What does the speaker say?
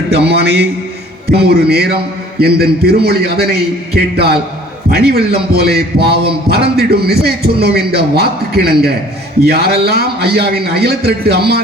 அம்மானையை ஒரு நேரம் எந்த திருமொழி அதனை கேட்டால் பனிவெள்ளம் போலே பாவம் பறந்திடும் நிசை சொன்னோம் என்ற வாக்கு கிணங்க யாரெல்லாம் ஐயாவின் அகிலத்திரட்டு அம்மா.